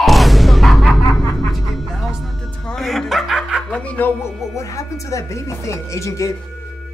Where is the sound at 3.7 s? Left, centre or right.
Centre.